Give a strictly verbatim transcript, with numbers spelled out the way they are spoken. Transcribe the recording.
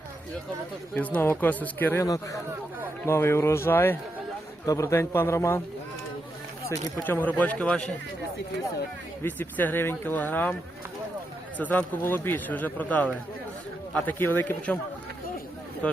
І знову Косівський ринок, новий урожай. Добрий день, пан Роман. Сьогодні по чому грибочки ваші? двісті п'ятдесят гривень кілограм. Це зранку було більше, вже продали. А такі великі по чому?